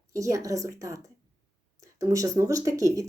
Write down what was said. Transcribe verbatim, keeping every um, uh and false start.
є результати. Тому що, знову ж таки, від